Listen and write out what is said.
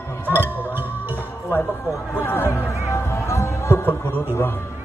ความชอบเขาไว้ ถวายบังคมพุทธ ทุกคนคงรู้ดีว่า